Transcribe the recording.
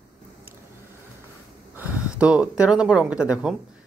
তো 13 নম্বর অঙ্কটা দেখো।